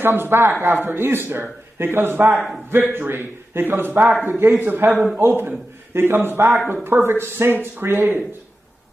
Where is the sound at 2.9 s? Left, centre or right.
Right.